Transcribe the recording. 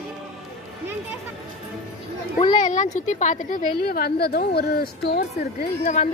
உள்ள எல்லாம் சுற்றி பார்த்துட்டு வெளியே வந்ததும் ஒரு ஸ்டோர்ஸ் இருக்குது. இங்கே வந்து.